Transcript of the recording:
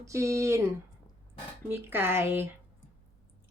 จีน มีไก่